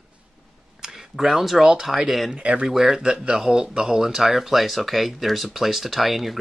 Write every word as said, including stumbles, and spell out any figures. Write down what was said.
Grounds are all tied in everywhere, the, the whole the whole entire place, okay? There's a place to tie in your